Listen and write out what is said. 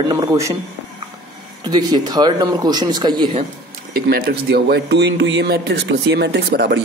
Number question, तो देखिए third number question इसका ये है, एक मैट्रिक्स दिया हुआ है 2 इंटू ये मैट्रिक्स प्लस ये मैट्रिक्स बराबर।